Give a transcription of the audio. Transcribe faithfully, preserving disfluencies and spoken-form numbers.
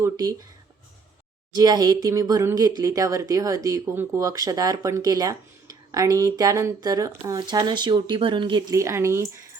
ओटी जी आहे ती मी भरून घेतली. त्यावरती हळदी कुंकू अक्षदा अर्पण केल्या आणि त्यानंतर छान अशी ओटी भरून घेतली आणि.